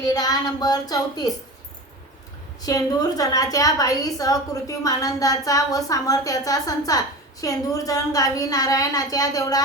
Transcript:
लीळा number 34. शेंदूर जनाच्या बाईस अकृत्रिम आनंदाचा व सामर्थ्याचा संचार. शेंदूरजन गावी नारायणाच्या देवळात.